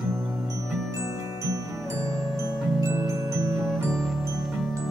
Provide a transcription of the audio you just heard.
(no speech)